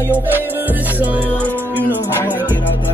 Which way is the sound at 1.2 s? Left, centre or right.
Centre.